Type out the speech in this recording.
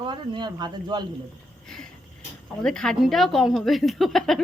নিয়ে আর ভাতের জল ঢেলে দেবো। আমাদের খাটনিটাও কম হবে।